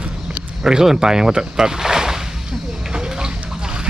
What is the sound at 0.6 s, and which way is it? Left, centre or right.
Speech, centre.